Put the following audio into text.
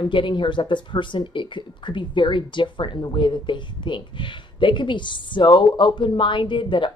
I'm getting here is that this person, it could be very different in the way that they think. They could be so open-minded that it